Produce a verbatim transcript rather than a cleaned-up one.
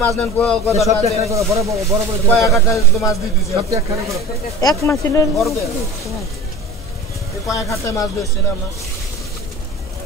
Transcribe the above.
মাছ নেন, এক মাছ কয়েক হাজার মাছ দিচ্ছি না আমরা।